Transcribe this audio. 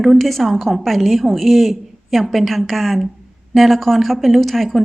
รุ่นที่สองของไปลี่หงอี้อย่างเป็นทางการ ในละครเขาเป็นลูกชายคน